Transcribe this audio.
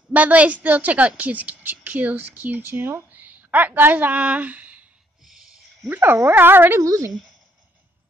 By the way, still check out Kills Q channel. Alright, guys, we're already losing.